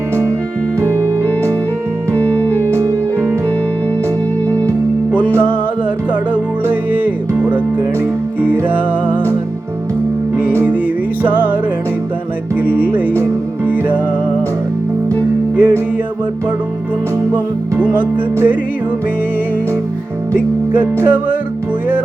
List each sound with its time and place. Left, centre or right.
0.8 s music: right
2.1 s music: left
6.3 s music: right
10.3 s music: right
12.5 s music: right
15.5 s music: right
17.3 s music: right
21.0 s music: right